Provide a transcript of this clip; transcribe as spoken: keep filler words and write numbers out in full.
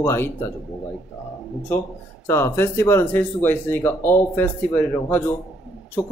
뭐가 있다죠. 뭐가 있다. 그렇죠? 자, 페스티벌은 셀 수가 있으니까 a festival이라고 하죠.